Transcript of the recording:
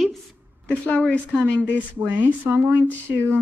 The flower is coming this way, so I'm going to